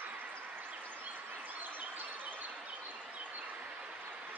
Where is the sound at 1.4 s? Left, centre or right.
Right.